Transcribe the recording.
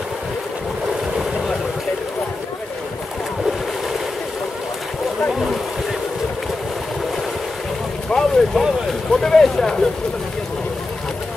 Павле, подивися!